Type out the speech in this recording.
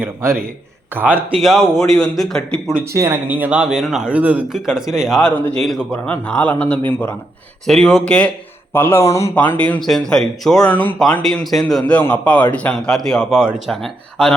மாதிரி கார்த்திகா ஓடி வந்து கட்டி பிடிச்சி எனக்கு நீங்கள் தான் வேணும்னு அழுததுக்கு கடைசியில் யார் வந்து ஜெயிலுக்கு போகிறாங்கன்னா 4 அண்ணன் தம்பியும் போகிறாங்க. சரி ஓகே, பல்லவனும் பாண்டியும் சேர்ந்து, சாரி சோழனும் பாண்டியும் சேர்ந்து வந்து அவங்க அப்பாவை அடித்தாங்க, கார்த்திகா அப்பாவை அடித்தாங்க. அதனால்.